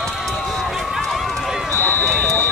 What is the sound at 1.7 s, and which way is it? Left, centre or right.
Run, left.